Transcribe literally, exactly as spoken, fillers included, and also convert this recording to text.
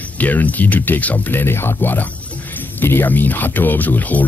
Guaranteed to take some plenty hot water. Idi Amin hot tubs will hold.